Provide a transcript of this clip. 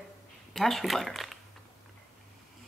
Cashew butter.